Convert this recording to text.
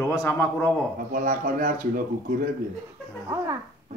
Sama Kurawa. Apa lakone Arjuna gugur piye? Ora.